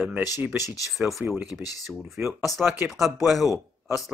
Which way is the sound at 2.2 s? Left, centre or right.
Right.